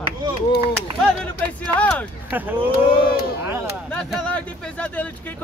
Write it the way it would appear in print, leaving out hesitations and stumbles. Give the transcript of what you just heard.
Barulho pra esse round! Naquela ordem pesadelo de quem.